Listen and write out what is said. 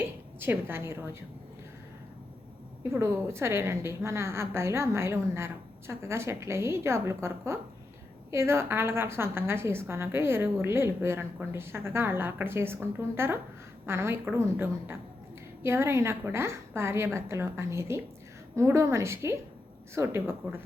చెబుతాను ఈరోజు. ఇప్పుడు సరేనండి, మన అబ్బాయిలు అమ్మాయిలు ఉన్నారు, చక్కగా సెటిల్ అయ్యి జాబుల కొరకు ఏదో వాళ్ళ సొంతంగా చేసుకోనాక వేరే ఊర్లో వెళ్ళిపోయారు అనుకోండి. చక్కగా వాళ్ళు అక్కడ చేసుకుంటూ ఉంటారు, మనం ఇక్కడ ఉంటూ ఉంటాం. ఎవరైనా కూడా భార్యాభర్తలు అనేది మూడో మనిషికి చోటు ఇవ్వకూడదు.